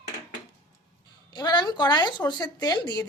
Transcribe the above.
এবার আমি কড়াইয়ে সর্ষের তেল দিয়ে।